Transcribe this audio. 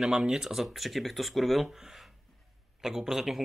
Nemám nic a za třetí bych to skurvil. Tak GoPro zatím.